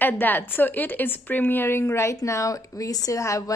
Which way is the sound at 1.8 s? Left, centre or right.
Left.